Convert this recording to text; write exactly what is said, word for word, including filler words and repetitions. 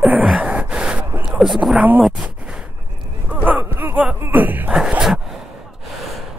Zgura mătii.